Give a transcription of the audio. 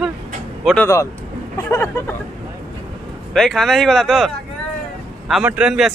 Auto ଦଲ। ଭାଇ, ଖାନା ହେଇଗଲା ତ? ଆମର ଟ୍ରେନ୍ ବି।